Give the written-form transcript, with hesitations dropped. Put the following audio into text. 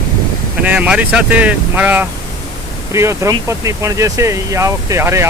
અને મારી સાથે મારા પ્રિય ધર્મપત્ની પણ જે છે એ આ વખતે હારે.